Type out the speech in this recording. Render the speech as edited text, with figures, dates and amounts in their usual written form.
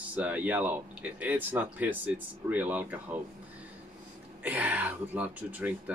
Yellow. It's not piss, it's real alcohol. Yeah, I would love to drink that.